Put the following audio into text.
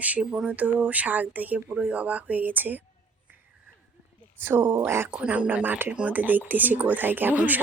শিবনু তো শাক দেখে পুরোই অবাক হয়ে গেছে। সো এখন আমরা মাঠের মধ্যে দেখতেছি কোথায় কেমন।